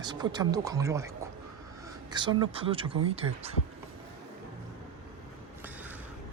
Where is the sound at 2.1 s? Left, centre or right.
Centre.